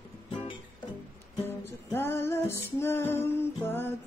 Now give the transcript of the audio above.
Sa talas ng pag.